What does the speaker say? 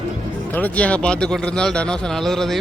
தொடர்ச்சியாக பார்த்து கொண்டிருந்தால் டனோசன் அழுகிறதையும்.